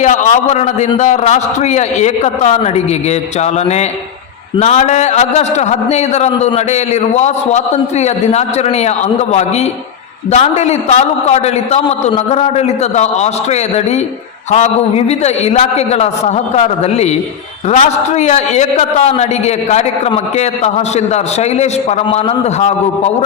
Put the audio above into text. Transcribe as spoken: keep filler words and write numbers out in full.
ಆವರಣದಿಂದ ರಾಷ್ಟ್ರೀಯ ಏಕತಾ ನಡಿಗೆಗೆ ಚಾಲನೆ. ನಾಳೆ ಆಗಸ್ಟ್ ಹದಿನೈದರಂದು ನಡೆಯಲಿರುವ ಸ್ವಾತಂತ್ರ್ಯ ದಿನಾಚರಣೆಯ ಅಂಗವಾಗಿ ದಾಂಡೇಲಿ ತಾಲೂಕಾಡಳಿತ ಮತ್ತು ನಗರಾಡಳಿತದ ಆಶ್ರಯದಡಿ ಹಾಗೂ ವಿವಿಧ ಇಲಾಖೆಗಳ ಸಹಕಾರದಲ್ಲಿ ರಾಷ್ಟ್ರೀಯ ಏಕತಾ ನಡಿಗೆ ಕಾರ್ಯಕ್ರಮಕ್ಕೆ ತಹಶೀಲ್ದಾರ್ ಶೈಲೇಶ್ ಪರಮಾನಂದ್ ಹಾಗೂ ಪೌರ.